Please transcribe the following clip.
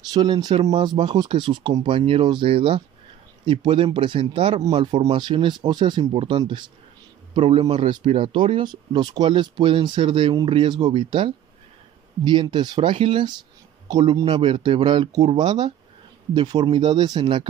Suelen ser más bajos que sus compañeros de edad y pueden presentar malformaciones óseas importantes, problemas respiratorios, los cuales pueden ser de un riesgo vital, dientes frágiles, columna vertebral curvada, deformidades en la